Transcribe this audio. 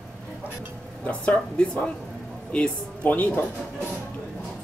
This one is bonito.